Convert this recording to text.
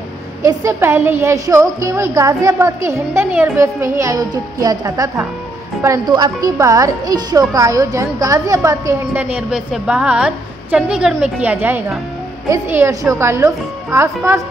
इससे पहले यह शो केवल गाजियाबाद के हिंडन एयरबेस में ही आयोजित किया जाता था, परंतु अब की बार इस शो का आयोजन गाजियाबाद के हिंडन एयरबेस से बाहर चंडीगढ़ में किया जाएगा। इस एयर शो का लुत्फ आसपास।